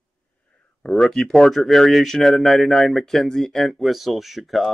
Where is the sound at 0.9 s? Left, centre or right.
Centre.